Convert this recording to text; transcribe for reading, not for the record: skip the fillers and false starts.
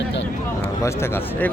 বয়সটা কাছে।